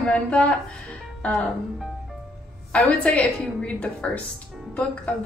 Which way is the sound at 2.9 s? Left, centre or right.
Left.